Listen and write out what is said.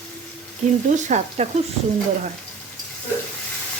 কিন্তু স্বাদটা খুব সুন্দর হয়।